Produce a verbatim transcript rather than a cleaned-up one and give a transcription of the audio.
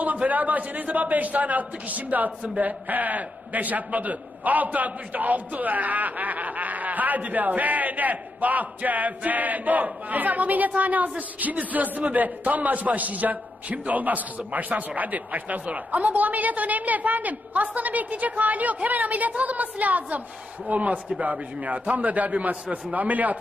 Oğlum Fenerbahçe ne zaman beş tane attı ki şimdi atsın be? He, beş atmadı. Altı atmıştı, altı. Hadi be abi. Fenerbahçe, Fenerbahçe. Efendim ameliyathane hazır. Şimdi sırası mı be? Tam maç başlayacak. Şimdi olmaz kızım. Maçtan sonra hadi, maçtan sonra. Ama bu ameliyat önemli efendim. Hastanın bekleyecek hali yok. Hemen ameliyata alınması lazım. Olmaz ki be abicim ya. Tam da derbi maç sırasında ameliyat.